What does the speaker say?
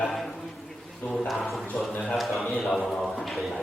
ดูตามชุมชนนะครับ ตอนนี้เราทำไปหลาย